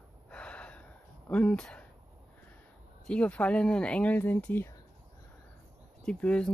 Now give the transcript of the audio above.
Und die gefallenen Engel sind die, die bösen.